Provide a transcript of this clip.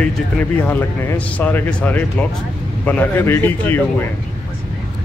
जितने भी यहाँ लगने हैं सारे के सारे ब्लॉक्स बना के रेडी किए हुए हैं।